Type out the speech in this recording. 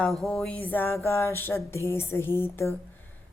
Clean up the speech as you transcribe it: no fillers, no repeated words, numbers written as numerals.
होई जागा श्रद्धेसहित.